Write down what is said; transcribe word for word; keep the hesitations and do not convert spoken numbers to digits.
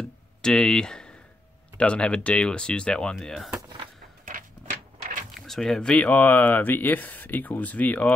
D doesn't have a D, let's use that one there. So we have V I, V F equals V I.